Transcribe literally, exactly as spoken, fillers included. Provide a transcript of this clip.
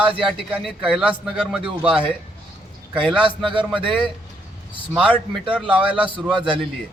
आज या ठिकाणी कैलासनगरमध्ये उभा आहे. कैलासनगरमध्ये स्मार्ट मीटर लावायला सुरुवात झालेली आहे.